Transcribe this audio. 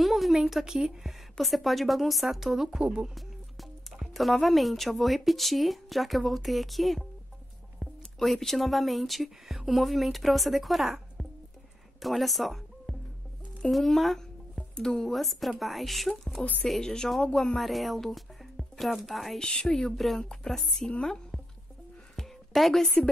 Um movimento aqui, você pode bagunçar todo o cubo. Então, novamente, eu vou repetir, já que eu voltei aqui, vou repetir novamente o movimento pra você decorar. Então, olha só. Uma, duas pra baixo, ou seja, jogo o amarelo pra baixo e o branco pra cima. Pego esse